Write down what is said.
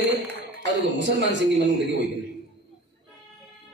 ꯑꯗꯨꯒ ꯃꯨꯁꯜꯃꯥꯟꯁꯤꯡꯒꯤ ꯃꯅꯨꯡꯗꯒꯤ ꯑꯣꯏꯒꯅꯤ꯫